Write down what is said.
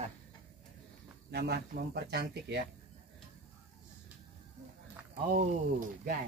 Nambah mempercantik ya. Oh guys.